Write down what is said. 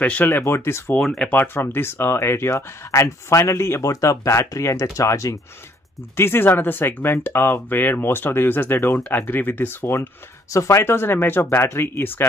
special about this phone apart from this area. And finally, about the battery and the charging. This is another segment where most of the users, they don't agree with this phone. So 5000 mAh of battery is